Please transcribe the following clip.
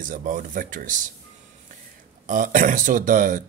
Is about vectors. So the